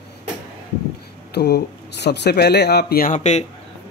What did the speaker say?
तो सबसे पहले आप यहाँ पे